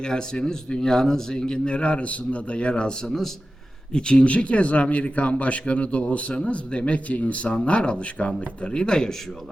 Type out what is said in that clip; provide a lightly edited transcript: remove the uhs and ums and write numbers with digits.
Gelseniz, dünyanın zenginleri arasında da yer alsanız, ikinci kez Amerikan başkanı da olsanız demek ki insanlar alışkanlıklarıyla yaşıyorlar.